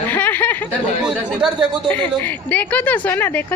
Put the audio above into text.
उधर देखो, उधर देखो दोनों लोग। देखो तो सोना, देखो।